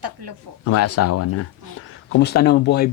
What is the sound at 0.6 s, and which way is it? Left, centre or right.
Speech, left.